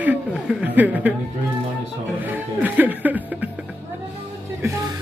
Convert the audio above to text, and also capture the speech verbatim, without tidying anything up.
I don't have any green money, so I don't care. I don't know what you're talking.